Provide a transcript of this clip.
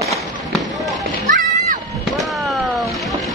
Wow!